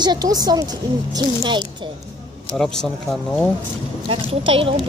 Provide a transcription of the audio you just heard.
Że tu są teammate'y. Robson Kanu. Tak tutaj.